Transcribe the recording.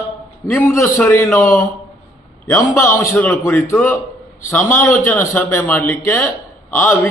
ನಿಮ್ಮದು ಸರಿನೋ ಎಂಬ ಅಂಶಗಳ ಕುರಿತು ಸಮಾಲೋಚನಾ ಸಭೆ ಮಾಡಲಿಕ್ಕೆ ಆ.